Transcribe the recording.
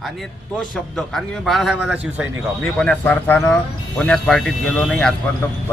आणि तो शब्द, कारण की मी बाळासाहेबाचा शिवसैनिक आहो, मी कोण्या स्वार्थानं कोण्याच पार्टीत गेलो नाही आजपर्यंत.